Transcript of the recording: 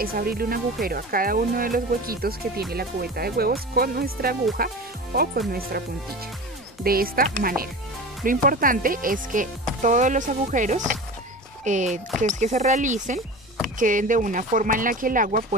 Es abrirle un agujero a cada uno de los huequitos que tiene la cubeta de huevos con nuestra aguja o con nuestra puntilla. De esta manera. Lo importante es que todos los agujeros que se realicen queden de una forma en la que el agua pueda.